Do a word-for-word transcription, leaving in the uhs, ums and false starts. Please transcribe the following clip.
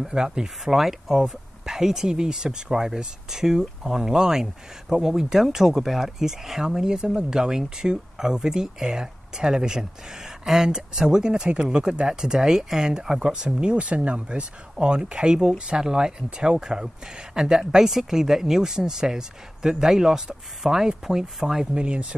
About the flight of pay T V subscribers to online. But what we don't talk about is how many of them are going to over-the-air television. And so we're gonna take a look at that today, and I've got some Nielsen numbers on cable, satellite and telco, and that basically that Nielsen says that they lost five point five million